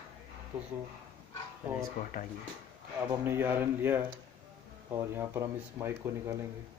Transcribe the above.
दोस्तों, इसको हटाएंगे। अब हमने ये आयरन लिया है और यहाँ पर हम इस माइक को निकालेंगे।